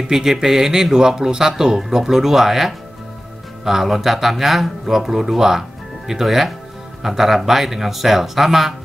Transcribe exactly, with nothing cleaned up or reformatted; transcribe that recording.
P J P Y ini dua puluh satu, dua puluh dua ya. Nah, loncatannya dua puluh dua gitu ya. Antara buy dengan sell sama.